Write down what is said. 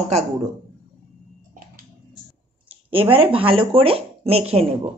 লঙ্কা গুঁড়ো। এবারে ভালো করে মেখে নেব।